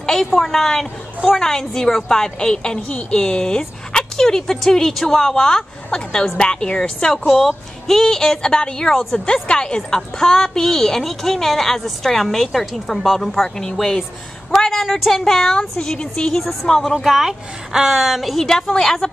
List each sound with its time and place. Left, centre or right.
0.0 s a sound: centre
0.4 s a woman's voice: centre
16.9 s a woman's voice: centre
18.4 s a woman's voice: centre